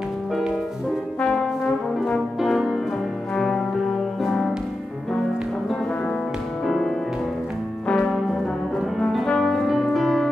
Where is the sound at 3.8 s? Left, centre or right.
Centre.